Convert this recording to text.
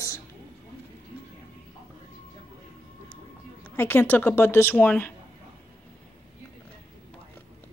I can't talk about this one.